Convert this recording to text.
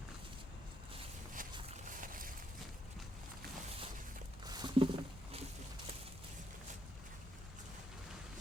(no speech)